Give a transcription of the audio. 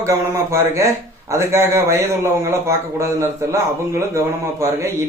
கவனமா பாருங்க. அதுக்காக வயது உள்ளவங்கள பார்க்க கூடாதுன்னு அர்த்தம் இல்லை, அவங்களும் கவனமா பாருங்க.